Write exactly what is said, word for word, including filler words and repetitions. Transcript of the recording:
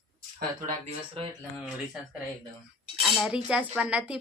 હવે થોડાક દિવસ રહો એટલે હું રિચાર્જ કરાવી દઉં. અને રિચાર્જ પણ નથી.